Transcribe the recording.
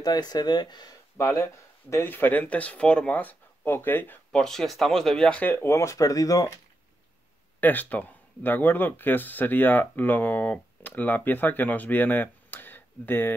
SD, ¿vale? De diferentes formas, ¿ok? Por si estamos de viaje o hemos perdido esto, ¿de acuerdo? Que sería la pieza que nos viene de